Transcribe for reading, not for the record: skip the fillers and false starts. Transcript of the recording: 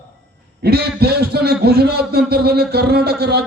ಇಡೀ ದೇಶದಲ್ಲಿ ಗುಜರಾತ್ ನಂತರದಲ್ಲಿ ಕರ್ನಾಟಕ ರಾಜ್ಯ.